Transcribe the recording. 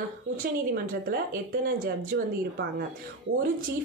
உச்சநீதிமன்றத்தில் எத்தனை ஜட்ஜு வந்து இருப்பாங்க? ஒரு சீஃப்.